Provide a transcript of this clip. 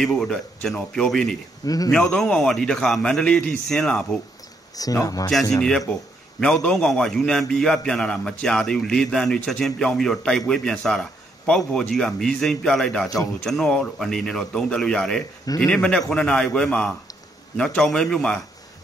ဖို့အတွက်ကျွန်တော်ပြောပေးနေတယ်။မြောက်သုံးကောင်ကဒီတစ်ခါမန္တလေးအထိဆင်းလာဖို့ ဆင်းလာမှာ ကြံစီနေတဲ့ပုံမြောက်သုံးကောင်ကယူနန်ပြည်ကပြန်လာတာမကြသေးဘူး။လေတံတွေချက်ချင်းပြောင်းပြီးတော့တိုက်ပွဲပြန်စားတာပေါက်ဖော်ကြီးကမီးစိမ့်ပြလိုက်တာကြောင့်လို့ကျွန်တော်အနေနဲ့တော့သုံးသက်လို့ရတယ်။ဒီနေ့မနေ့9နာရီခွဲမှာနော်ကြောင်မဲမြို့မှာ။